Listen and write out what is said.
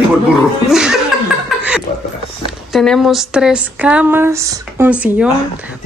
Tenemos tres camas, un sillón.